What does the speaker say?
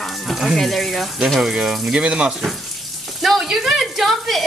Okay, there you go. There we go. Now give me the mustard. No, you're going to dump it.